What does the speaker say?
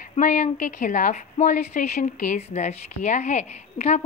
मयंक के खिलाफ molestation case दर्ज किया है। जहां।